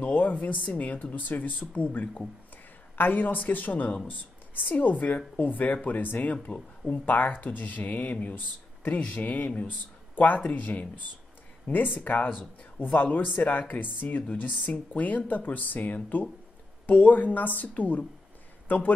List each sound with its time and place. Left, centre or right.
0.0 s speech: left
1.1 s speech: left
1.7 s speech: left
3.0 s speech: left
6.5 s speech: left
6.9 s speech: left
11.6 s speech: left
12.4 s a man's voice: left
13.3 s speech: left
14.3 s speech: left
14.9 s speech: left